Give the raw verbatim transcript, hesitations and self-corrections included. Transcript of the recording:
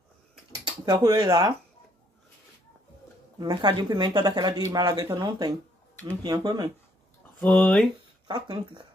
Procurei lá. No Mercadinho Pimenta daquela de Malagueta não tem. Não tinha, foi mesmo. Foi. Tá quente.